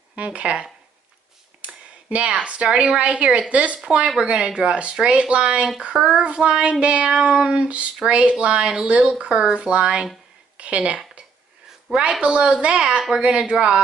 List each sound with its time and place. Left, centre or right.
0.1 s speech: right
3.8 s child singing: right
10.6 s a woman's voice: right
12.0 s child singing: right
13.1 s speech: centre